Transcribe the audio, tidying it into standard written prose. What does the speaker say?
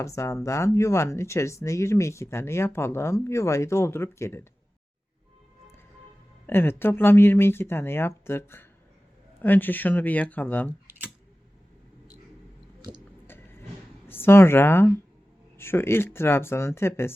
Trabzandan yuvanın içerisinde 22 tane yapalım. Yuvayı doldurup gelelim. Evet, toplam 22 tane yaptık. Önce şunu bir yakalım. Sonra şu ilk trabzanın tepesi.